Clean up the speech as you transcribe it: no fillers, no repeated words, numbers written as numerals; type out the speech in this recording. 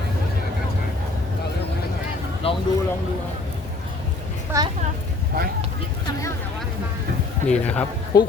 ลองดูลองดู ไปค่ะ ไป นี่นะครับผู้